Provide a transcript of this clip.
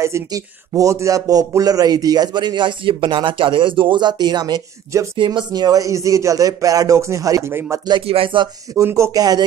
इनकी बहुत ही ज्यादा पॉपुलर रही थी गाइस, पर गाइस ये बनाना चाहते हैं 2013 में जब फेमस नहीं हुआ, इसी के चलते पैराडॉक्स ने हरी भाई मतलब कि भाई साहब उनको कह दिया।